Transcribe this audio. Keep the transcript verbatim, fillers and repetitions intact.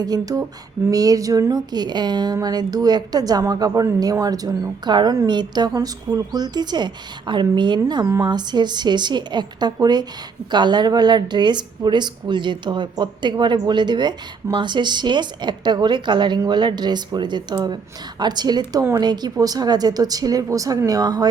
কিন্তু মেয়ের জন্য কি মানে দু একটা জামা কাপড় নেওয়ার জন্য, কারণ মেয়ের তো এখন স্কুল খুলতেছে, আর মেয়ের না মাসের শেষে একটা করে কালারওয়ালা ড্রেস পরে স্কুল যেতে হয়। প্রত্যেকবারে বলে দেবে মাসের শেষ একটা করে কালারিংওয়ালা ড্রেস পরে যেতে হবে। আর ছেলের তো অনেকই পোশাক আছে, তো ছেলের পোশাক নেওয়া হয়।